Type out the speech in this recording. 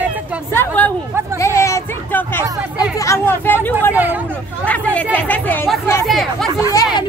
Sɛ wahu yɛyɛ TikTokers nti ahoɔfɛ ni wɔ na owu no asɛ yɛte sɛ yɛte ase nti yɛyɛ.